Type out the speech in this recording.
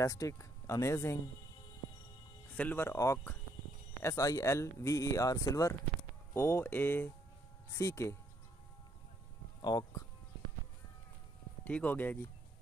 Fantastic, amazing, silver oak, SILVER silver, OACK oak। ठीक हो गया जी।